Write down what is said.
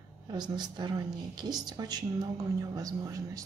Разносторонняя кисть, очень много у нее возможностей.